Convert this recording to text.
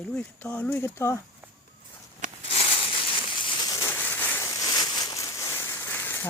ลุยกันต่อ ลุยกันต่อ